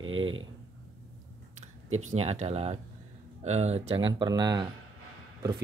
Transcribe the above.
Oke. Tipsnya adalah jangan pernah.